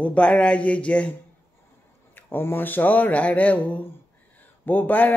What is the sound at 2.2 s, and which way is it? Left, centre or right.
Speech, left.